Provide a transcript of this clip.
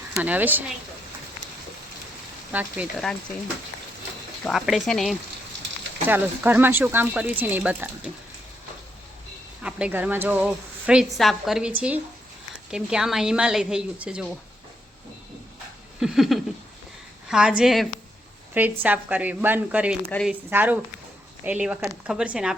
અને હવે રાખવી તો રાખજે. તો આપણે છે ને, ચાલો, ઘરમાં શું કામ કરવી છે ને એ બતાવીએ. આપણે ઘરમાં જો ફ્રીજ સાફ કરવી છે, કેમ કે આમાં હિમાલય થઈ ગયું છે. જુઓ, આજે ફ્રીજ સાફ કરવી, બંધ કરવી ને કરવી. સારું, પહેલી વખત ખબર છે ને.